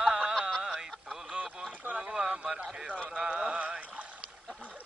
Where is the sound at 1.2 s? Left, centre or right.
Right.